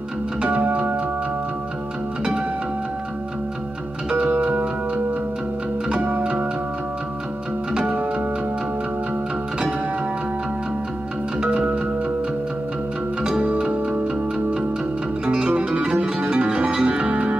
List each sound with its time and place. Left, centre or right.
0.4 s organ: right
4.1 s music: right
11.4 s music: right
13.4 s music: right
15.2 s music: right